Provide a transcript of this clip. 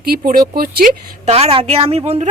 কি প্রয়োগ করছি। তার আগে আমি বন্ধুরা